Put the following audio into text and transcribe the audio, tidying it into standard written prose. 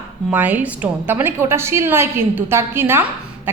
Milestone. তার মানে কি ওটা সিল নয় কিন্তু, তার কি নাম?